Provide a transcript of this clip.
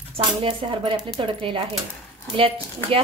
चांगले असे हरभरे आपले तडकलेले आहे. गॅस.